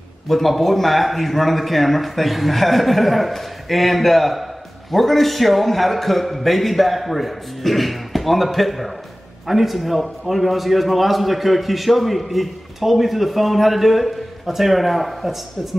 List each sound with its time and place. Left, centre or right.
0.3 s a man's voice: centre